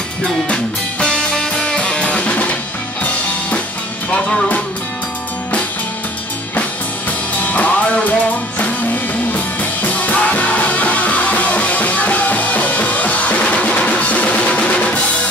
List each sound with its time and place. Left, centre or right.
1.0 s music: centre; by 3.6 s left
4.1 s music: centre
7.1 s music: left